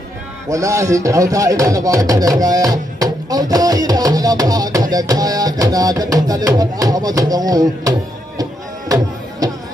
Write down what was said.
Wallahi auta ina raba ka da kaya. Auta ina raba ka da kaya, kana ta tattalin faɗa masu ganwo.